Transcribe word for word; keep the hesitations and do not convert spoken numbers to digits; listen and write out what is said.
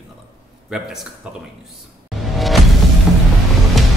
Web desk Tatwamayi news.